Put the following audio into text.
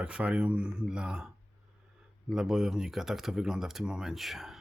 Akwarium dla bojownika. Tak to wygląda w tym momencie.